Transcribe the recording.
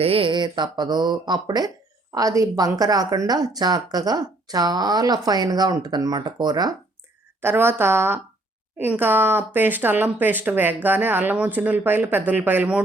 తప్పదు. అప్పుడే అది బంక రాకుండా చక్కగా చాలా ఫైన్గా ఉంటుంది అన్నమాట కూర. తర్వాత ఇంకా పేస్ట్, అల్లం పేస్ట్ వేగగానే అల్లము, చిన్నుల్లిపాయలు, పెద్ద ఉల్లిపాయలు 3.